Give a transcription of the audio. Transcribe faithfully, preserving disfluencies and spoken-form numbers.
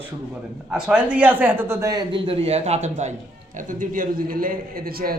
শুরু করেন। আর সয়েল দিয়ে আছে হাতে তো দেয় দিল দরিয়া, হাতে হাতেম তাই এত ডিউটি আর রুজি গেলে এদেশে।